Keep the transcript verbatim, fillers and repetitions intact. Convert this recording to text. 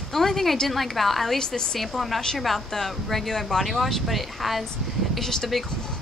The only thing I didn't like about at least this sample, I'm not sure about the regular body wash, but it has, it's just a big hole.